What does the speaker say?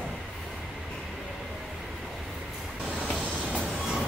(no speech)